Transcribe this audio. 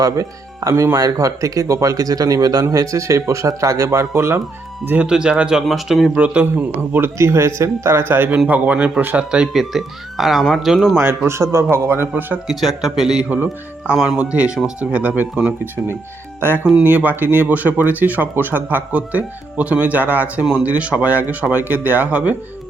হবে। আমি মায়ের ঘর থেকে গোপালকে যেটা নিবেদন হয়েছে সেই প্রসাদটা আগে বার করলাম। যেহেতু যারা জন্মাষ্টমী ব্রতী হয়েছেন তারা চাইবেন ভগবানের প্রসাদটাই পেতে, আর আমার জন্য মায়ের প্রসাদ বা ভগবানের প্রসাদ কিছু একটা পেলেই হলো। আমার মধ্যে এই সমস্ত ভেদাভেদ কোনো কিছু নেই। তাই এখন নিয়ে বাটি নিয়ে বসে পড়েছি সব প্রসাদ ভাগ করতে। প্রথমে যারা আছে মন্দিরে সবাই আগে সবাইকে দেয়া হবে।